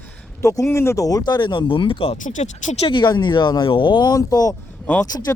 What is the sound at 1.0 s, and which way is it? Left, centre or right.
Speech, left.